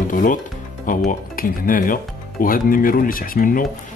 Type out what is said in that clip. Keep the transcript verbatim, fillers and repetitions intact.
De l'hôte ها هو كاين هنايا، وهاد ال numéro اللي تحت منه.